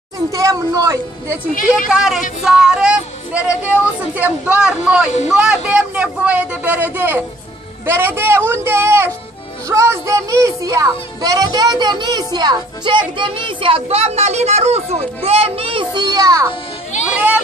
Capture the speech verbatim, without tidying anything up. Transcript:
Suntem noi. Deci în fiecare țară, B R D-ul suntem doar noi. Nu avem nevoie de B R D. B R D, unde ești? Jos demisia! B R D demisia! Cec demisia! Doamna Lina Rusu, demisia! Vrem